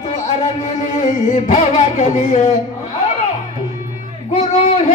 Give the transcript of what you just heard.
ಅರವಿಲಿ ಭವಗಲಿಯೇ ಗುರು.